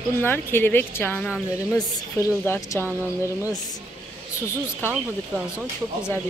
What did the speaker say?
Bunlar kelebek cananlarımız, fırıldak cananlarımız. Susuz kalmadıktan sonra çok güzel bir